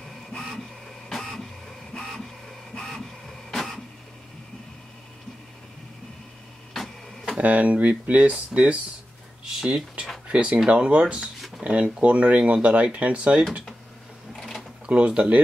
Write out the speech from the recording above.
And we place this sheet facing downwards and cornering on the right hand side. Close the lid.